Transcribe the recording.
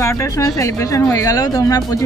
12টার সময় সেলিব্রেশন হয়ে গেল। তোমরা প্রচুর।